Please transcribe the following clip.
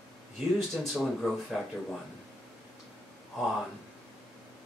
Used insulin growth factor 1 on